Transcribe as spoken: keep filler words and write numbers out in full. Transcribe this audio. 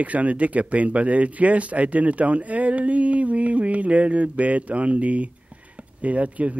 On the dicker paint, but it just I did it down a wee, wee, wee little bit only. See, that gives